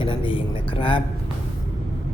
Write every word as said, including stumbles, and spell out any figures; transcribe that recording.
นั้นเองนะครับ